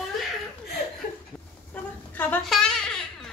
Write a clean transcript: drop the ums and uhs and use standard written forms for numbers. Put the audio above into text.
가봐. 가봐.